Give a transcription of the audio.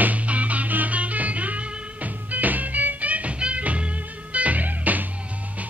(no speech)